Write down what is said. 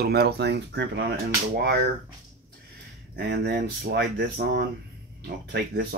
Little metal things, crimp it on the end of the wire, and then slide this on. I'll take this